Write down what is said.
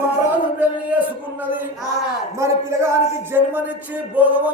మహారాజు పెళ్లి చేసుకున్నది. మరి పిల్లగానికి జన్మనిచ్చి భోగము.